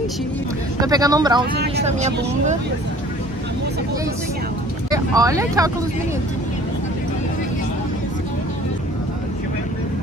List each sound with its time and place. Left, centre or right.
0.7 s speech: centre
1.5 s speech: centre
4.9 s speech: centre